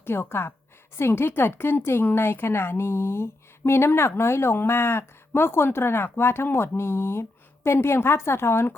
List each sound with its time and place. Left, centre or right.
0.0 s speech: left